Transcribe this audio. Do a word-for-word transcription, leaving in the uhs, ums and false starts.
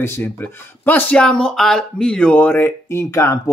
Sempre. Passiamo al migliore in campo.